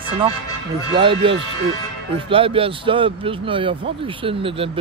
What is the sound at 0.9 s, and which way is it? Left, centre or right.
A man's voice, centre.